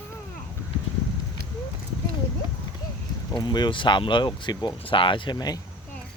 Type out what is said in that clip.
ชมวิว 360 องศาใช่ไหม ใช่